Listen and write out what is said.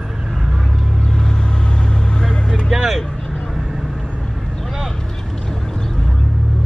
To the game.